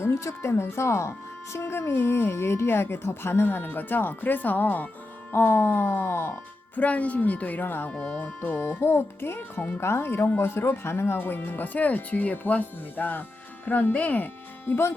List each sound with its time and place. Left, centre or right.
0.0 s speech: left
6.7 s speech: left
7.9 s speech: left
8.2 s speech: left
9.8 s speech: left